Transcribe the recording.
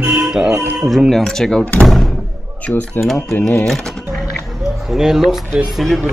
ད་རུམ་ནེ་ཡང་ཅེག་ཨའུཊ་ཅོས་ཏེ་ནང་ཏེ་ནེ་ལོགས་ཏེ་སི་ལི་གུ་